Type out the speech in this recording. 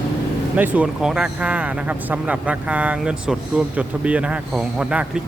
ในส่วนของราคานะครับสำหรับราคาเงินสดรวมจดทะเบียนนะฮะของ Honda Click.